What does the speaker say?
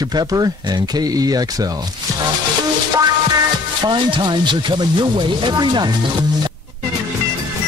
Pepper and KEXL. Fine times are coming your way every night.